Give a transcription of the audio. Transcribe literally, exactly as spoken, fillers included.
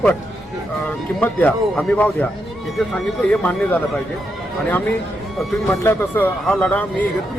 पट अ, किंमत द्या, हमीभाव द्या, हे जे सांगितलं हे मान्य झालं पाहिजे. आणि आम्ही तुम्ही म्हटलं तसं हा लढा मी इगतपुरी.